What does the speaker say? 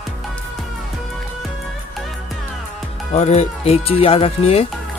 और एक चीज़ याद रखनी है।